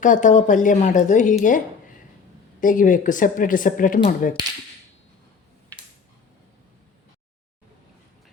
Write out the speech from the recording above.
ಅಥವಾ ಪಲ್ಯ ಮಾಡೋದು ಹೀಗೆ ತೆಗಿಬೇಕು, ಸಪ್ರೇಟ್ ಸಪ್ರೇಟ್ ಮಾಡಬೇಕು.